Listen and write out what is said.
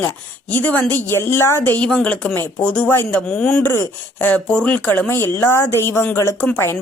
இது வந்து எல்லா தெய்வங்களுக்குமே பொதுவாக இந்த 3 பொருட்களுமே எல்லா தெய்வங்களுக்கும்.